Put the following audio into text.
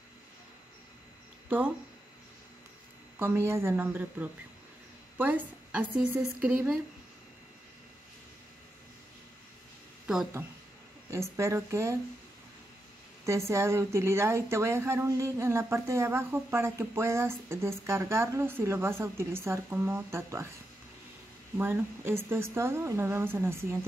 To, comillas de nombre propio. Pues así se escribe Toto. Espero que te sea de utilidad y te voy a dejar un link en la parte de abajo para que puedas descargarlo si lo vas a utilizar como tatuaje. Bueno, esto es todo y nos vemos en el siguiente.